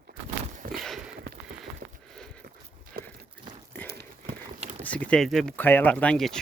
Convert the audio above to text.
Bisikletle bu kayalardan geçiyor.